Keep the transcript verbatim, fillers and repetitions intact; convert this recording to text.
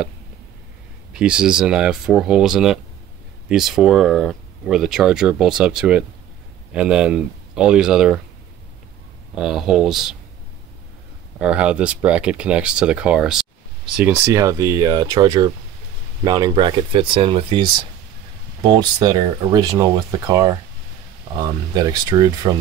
Pieces, and I have four holes in it. These four are where the charger bolts up to it, and then all these other uh, holes are how this bracket connects to the car. So you can see how the uh, charger mounting bracket fits in with these bolts that are original with the car, um, that extrude from